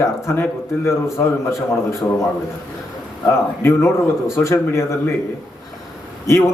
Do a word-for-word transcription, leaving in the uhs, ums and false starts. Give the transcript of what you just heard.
ಅರ್ಥನೇ ಗೊತ್ತಿಲ್ಲದೆ ಇರೋರು ಸಹ ವಿಮರ್ಶೆ ಮಾಡೋದಕ್ಕೆ ಶುರು ಮಾಡಿಬಿಡ್ತಾರೆ. ಹಾಂ, ನೀವು ನೋಡಿರ್ಬೋದು ಸೋಷಿಯಲ್ ಮೀಡಿಯಾದಲ್ಲಿ ಈ ಒಂದು.